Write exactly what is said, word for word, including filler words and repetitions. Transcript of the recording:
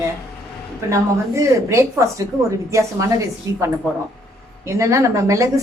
இப்போ நம்ம வந்து பிரேக்ஃபாஸ்ட்டுக்கு ஒரு வித்தியாசமான ரெசிபி பண்ண போகிறோம். என்னென்னா, நம்ம மிளகு.